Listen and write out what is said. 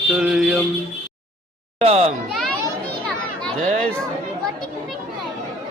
తుల్యం. జై.